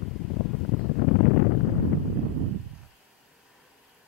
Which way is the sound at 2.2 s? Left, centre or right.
Right.